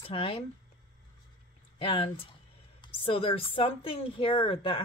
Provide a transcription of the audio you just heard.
Time. And so there's something here that